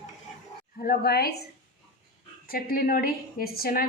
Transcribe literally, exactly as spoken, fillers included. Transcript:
Hello guys, chakli ನೋಡಿ ಎಷ್ಟು ಚೆನ್ನಾಗಿ.